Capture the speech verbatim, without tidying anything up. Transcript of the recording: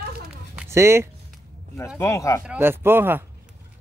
Sí. La esponja. La esponja.